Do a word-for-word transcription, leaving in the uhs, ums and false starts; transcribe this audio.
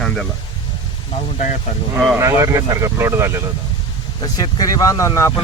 कांद्याला. नांगरण्यासारखा प्लॉट झालेला होता. तर शेतकरी बांधवांना आपण.